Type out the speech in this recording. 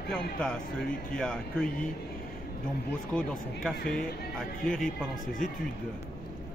Pianta, celui qui a accueilli Don Bosco dans son café à Chieri pendant ses études.